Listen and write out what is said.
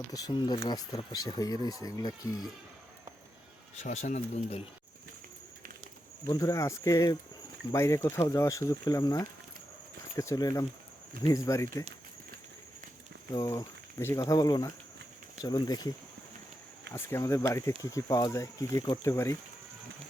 কত সুন্দর রাস্তার পাশে হয়ে রয়েছে, এগুলা কি শ্মশানের দুন্দল। বন্ধুরা, আজকে বাইরে কোথাও যাওয়ার সুযোগ পেলাম না, আজকে চলে এলাম নিজ বাড়িতে। তো বেশি কথা বলবো না, চলুন দেখি আজকে আমাদের বাড়িতে কি কি পাওয়া যায়, কি কি করতে পারি।